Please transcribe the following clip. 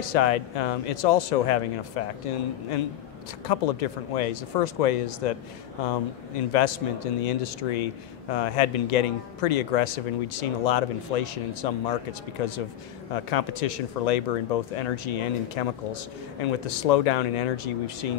Side, it's also having an effect in a couple of different ways. The first way is that investment in the industry had been getting pretty aggressive, and we'd seen a lot of inflation in some markets because of competition for labor in both energy and in chemicals. And with the slowdown in energy, we've seen